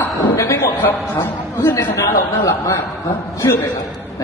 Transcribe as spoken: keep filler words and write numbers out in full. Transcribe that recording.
ยังไม่หมดครับ เพื่อนในคณะเราน่ารักมาก เชื่อไหมครับ